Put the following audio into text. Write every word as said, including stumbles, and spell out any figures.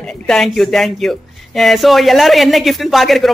Thank you, thank you. So எல்லாரும் என்ன கிஃப்ட்னு பாக்கறதுக்கு.